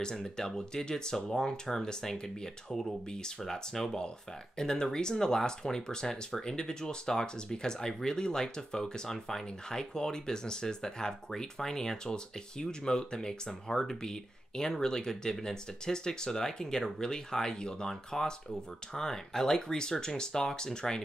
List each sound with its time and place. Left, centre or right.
0.0 s speech: centre